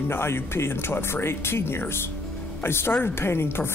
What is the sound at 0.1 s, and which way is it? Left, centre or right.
Speech, left.